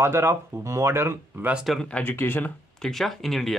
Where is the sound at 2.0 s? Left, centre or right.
Left.